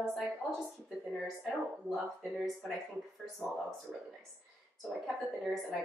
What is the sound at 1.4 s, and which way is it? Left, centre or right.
Speech, centre.